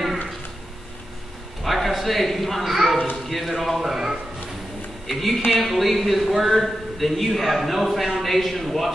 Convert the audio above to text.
Like I said, you might as well just give it all up. If you can't believe His word, then you have no foundation whatsoever.